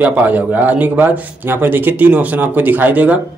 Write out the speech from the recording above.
आप आ जाओगे। आने के बाद यहाँ पर देखिए तीन ऑप्शन आपको दिखाई देगा।